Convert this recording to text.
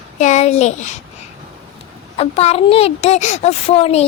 രാവിലെ പറഞ്ഞു വിട്ട് ഫോണിൽ.